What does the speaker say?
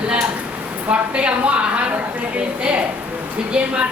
ఇలా పొట్టకి అమ్మో ఆహారం స్వీకరిస్తే విజయమాత.